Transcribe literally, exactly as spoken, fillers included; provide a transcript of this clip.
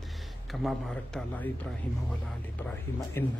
कमा बारकता अला इब्राहीम व अला आलि इब्राहीम।